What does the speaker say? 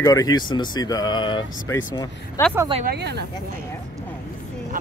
Go to Houston to see the space one. That's what I was like, I get enough. That's an airplane.